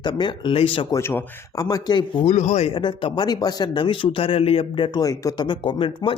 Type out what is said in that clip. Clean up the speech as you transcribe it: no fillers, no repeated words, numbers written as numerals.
તમે લઈ શકો છો. આમાં ક્યાંય ભૂલ હોય અને તમારી પાસે નવી સુધારેલી અપડેટ હોય તો તમે કોમેન્ટમાં.